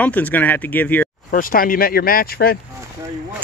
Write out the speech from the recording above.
Something's going to have to give here. First time you met your match, Fred? I'll tell you what.